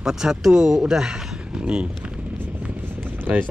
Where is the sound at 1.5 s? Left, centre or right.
Right.